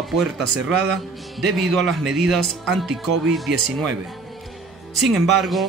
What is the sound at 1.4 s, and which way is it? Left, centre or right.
Speech, centre.